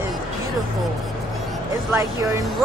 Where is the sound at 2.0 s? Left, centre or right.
Centre.